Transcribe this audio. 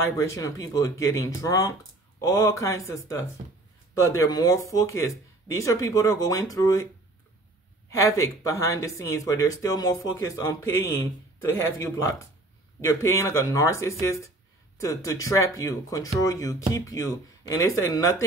Vibration of people getting drunk, all kinds of stuff. But they're more focused. These are people that are going through havoc behind the scenes, but they're still more focused on paying to have you blocked. They're paying like a narcissist to trap you, control you, keep you. And they say nothing.